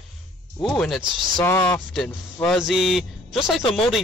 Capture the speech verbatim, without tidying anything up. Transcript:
Ooh, and it's soft and fuzzy, just like the moldy.